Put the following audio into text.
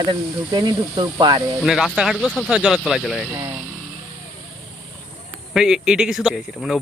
ঢুকেনি, ঢুকতেও পারে। মানে রাস্তাঘাটগুলো সব তাহলে জলের তলায় চলে গেছে। হ্যাঁ। মানে এটা কি শুধু মানে?